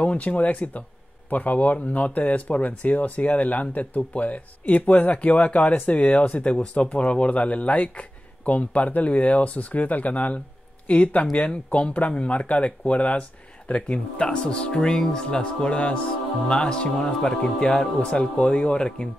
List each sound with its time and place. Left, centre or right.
0.0 s speech: left